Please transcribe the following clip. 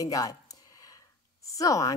Egal. So,